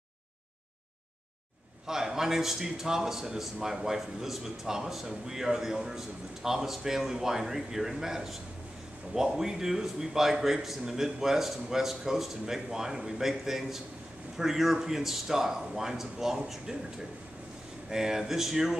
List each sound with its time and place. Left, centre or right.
1.9 s speech: centre
17.8 s speech: centre